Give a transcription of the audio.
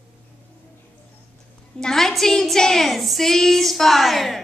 1910, cease fire.